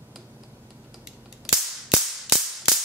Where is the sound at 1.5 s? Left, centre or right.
Centre.